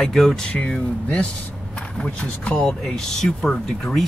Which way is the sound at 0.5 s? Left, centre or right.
Left.